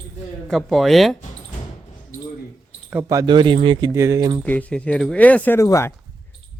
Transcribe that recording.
કપો હે કપા દોરી મેકી દે એમ કે છે શેરુ. એ શેરુભાઈ.